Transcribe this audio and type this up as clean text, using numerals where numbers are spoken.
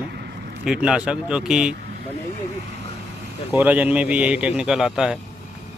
कीटनाशक, जो कि कोराजन में भी यही टेक्निकल आता है।